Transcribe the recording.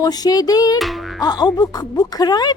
O şey değil. Aa, bu Cry.